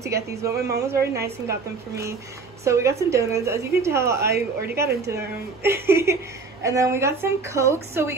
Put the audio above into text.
To get these, but my mom was very nice and got them for me. So we got some donuts. As you can tell, I already got into them. And then we got some Coke. So we